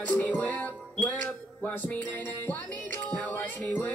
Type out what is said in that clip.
Watch me whip, whip, watch me nae nae. Now watch me whip.